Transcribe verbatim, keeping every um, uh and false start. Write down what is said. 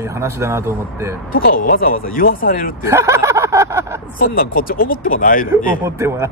話だなと思って。とかをわざわざ言わされるっていうのはそんなんこっち思ってもないのに。思ってもない。